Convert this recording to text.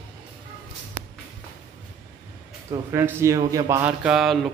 तो फ्रेंड्स ये हो गया बाहर का।